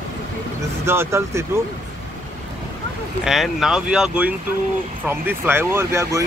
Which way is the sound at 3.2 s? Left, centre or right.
Centre.